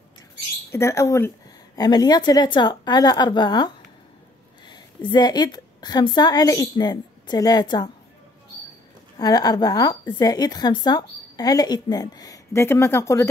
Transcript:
إذا أول عملية 3 على 4 زائد 5 على 2، 3 على 4 زائد 5 على 2. إذا كما كنقولوا.